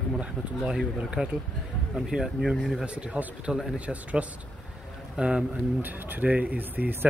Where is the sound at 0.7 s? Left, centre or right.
Centre.